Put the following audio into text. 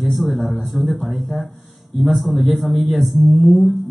Eso de la relación de pareja, y más cuando ya hay familia, es muy,